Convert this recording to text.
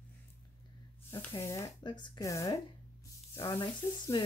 Okay, that looks good. It's all nice and smooth.